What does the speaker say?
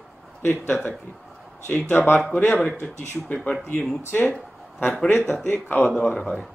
প্লেটটা থাকে, সেইটা বার করে আবার একটা টিস্যু পেপার দিয়ে মুছে তারপরে তাতে খাওয়া দাওয়ার হয়।